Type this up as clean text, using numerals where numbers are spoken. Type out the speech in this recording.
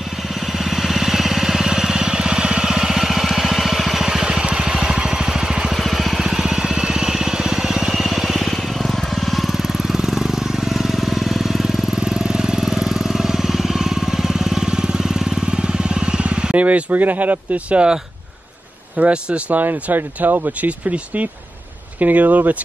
Anyways, we're going to head up the rest of this line. It's hard to tell, but she's pretty steep. It's going to get a little bit